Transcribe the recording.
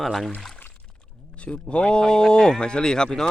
หลัง ชึบ โอ้ หอยเชอรี่ครับพี่น้